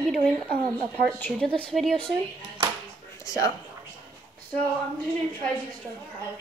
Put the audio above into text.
Be doing a part 2 to this video soon. So I'm gonna try to star power.